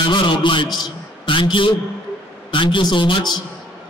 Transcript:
Ever obliged. Thank you. Thank you so much.